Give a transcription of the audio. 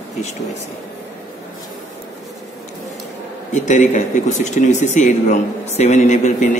H2 IC। ये तरीका है। देखो 16 VCC 8 ground, 7 enable pin.